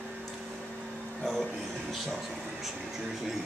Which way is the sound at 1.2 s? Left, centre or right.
Centre.